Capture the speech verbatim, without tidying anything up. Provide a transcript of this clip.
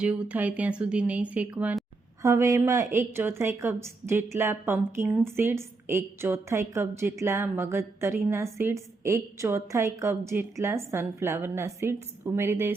જેવું થાય ત્યાં સુધી નહીં શેકવાનું. હવે એમાં એક ચોથાઈ કપ જેટલા પમ્પકિન સીડ્સ, એક ચોથાઈ કપ જેટલા મગજતરીના સીડ્સ, એક ચોથાઈ કપ જેટલા સનફ્લાવરના સીડ્સ ઉમેરી દઈશું.